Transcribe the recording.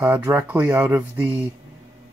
directly out of the